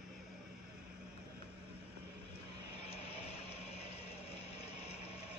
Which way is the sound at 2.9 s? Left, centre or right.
Centre.